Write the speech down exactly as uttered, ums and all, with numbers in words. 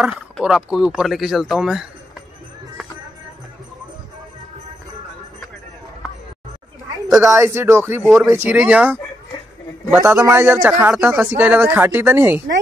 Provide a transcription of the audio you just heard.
और आपको भी ऊपर लेके चलता हूँ मैं। तो गाइस ये डोकरी बोर बेची रही यहाँ, बता तो मैं जरा चखाड़ता कसी कहीं लगा खाटी तो नहीं है।